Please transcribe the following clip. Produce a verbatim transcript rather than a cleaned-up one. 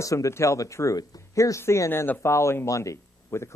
To tell the truth. Here's C N N the following Monday with a